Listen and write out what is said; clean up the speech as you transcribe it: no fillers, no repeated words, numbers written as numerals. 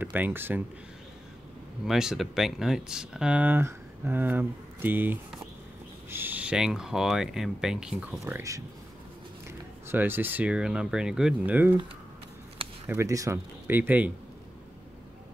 The banks, and most of the banknotes are the Shanghai and Banking Corporation. So is this serial number any good? No. How about this one? BP.